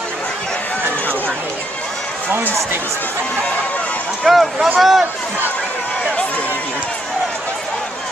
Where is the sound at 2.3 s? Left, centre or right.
Right.